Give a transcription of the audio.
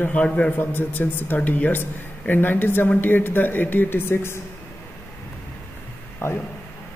Hardware from since 30 years. In 1978, the 8086 आयो।